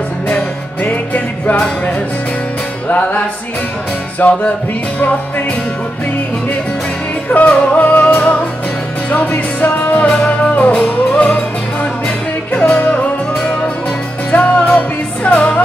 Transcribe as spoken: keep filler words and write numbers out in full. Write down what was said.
And never make any progress. Well, all I see is all the people think we're being hypocritical. Don't be so unbiblical. Don't be so.